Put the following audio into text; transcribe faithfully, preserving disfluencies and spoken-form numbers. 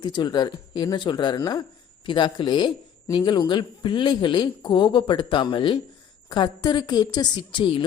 சொல்றார். என்ன சொல்றாருன்னா, பிதாக்களே, நீங்கள் உங்கள் பிள்ளைகளை கோபப்படுத்தாமல் கர்த்தருக்கேற்ற சிட்சையிலும்.